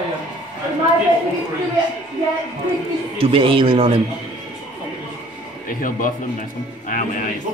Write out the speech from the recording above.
Do a bit of healing on him. I healed both of them, nice one. Ah, my eyes.